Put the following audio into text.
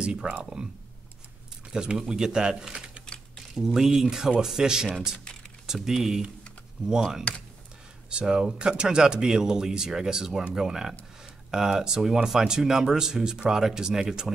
Problem because we get that leading coefficient to be 1. So it turns out to be a little easier, I guess is where I'm going at. So we want to find two numbers whose product is negative